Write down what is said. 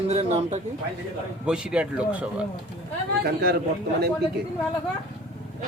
কেন্দ্রের নামটা কি? বসিরহাট লোকসভা। এখানকার বর্তমান এমপি কে?